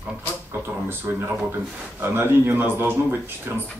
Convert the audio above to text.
Контракт, в котором мы сегодня работаем, на линии у нас должно быть 14.